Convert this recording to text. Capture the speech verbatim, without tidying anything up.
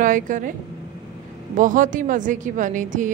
Try करें, बहुत ही मज़े की बनी थी।